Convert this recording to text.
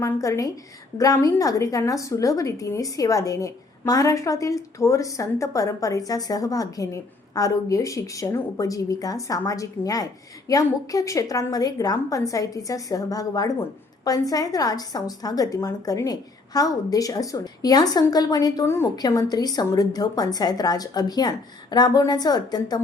करणे, ग्रामीण नागरिकांना सुलभ रीतीने सेवा देणे, महाराष्ट्रातील थोर संत परंपरेचा सहभाग घेणे, आरोग्य, शिक्षण, उपजीविका, सामाजिक न्याय या मुख्य क्षेत्रांमध्ये ग्रामपंचायतीचा सहभाग वाढवून पंचायत राज संस्था गतिमान करणे हा उद्देश असून या संकल्पनेतून मुख्यमंत्री समृद्ध पंचायत राज अभियान राबवण्याचं अत्यंत.